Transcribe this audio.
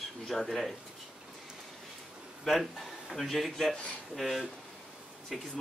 Mücadele ettik. Ben öncelikle 8